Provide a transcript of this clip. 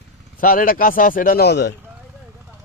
Sir এটা কাঁচা আছে, এটা নেওয়া যায়।